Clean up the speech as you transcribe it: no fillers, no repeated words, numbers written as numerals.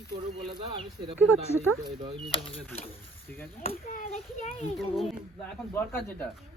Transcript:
কি করছিস এটা? ঠিক আছে, এখন দরকার যেটা।